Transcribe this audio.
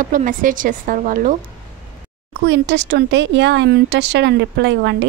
Message చేస్తారు వాళ్ళు. మీకు ఇంట్రెస్ట్ ఉంటే "yeah, I'm interested" అని రిప్లై ఇవ్వండి.